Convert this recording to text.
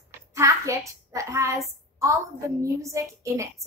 packet that has all of the music in it.